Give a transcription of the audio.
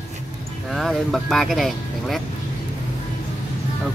Đó, để mình bật ba cái đèn led.